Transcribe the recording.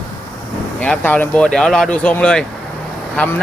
นี่ครับเทาแลมโบเดี๋ยวรอดูทรงเลย ทำ